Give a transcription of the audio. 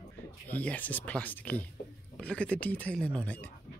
Yes, it's plasticky, but look at the detailing on it.